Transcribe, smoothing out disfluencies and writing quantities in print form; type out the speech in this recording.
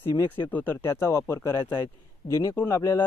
Simex येतो, तर त्याचा वापर करायचा आहे, जेणेकरून आपल्याला.